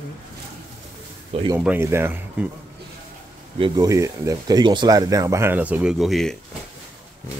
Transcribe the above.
So he gonna bring it down. We'll go ahead, because he gonna slide it down behind us, so we'll go ahead.